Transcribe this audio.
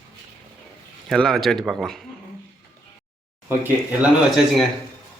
எல்லாம் வச்சு வச்சு பார்க்கலாம். ஓகே, எல்லாமே வச்சாச்சுங்க.